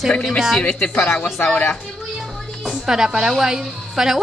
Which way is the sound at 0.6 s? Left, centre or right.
Left.